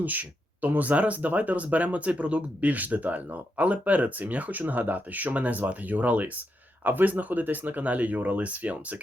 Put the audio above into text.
Інші. Тому зараз давайте розберемо цей продукт більш детально. Але перед цим я хочу нагадати, що мене звати Юра Лис, а ви знаходитесь на каналі Юра Лис Філмс.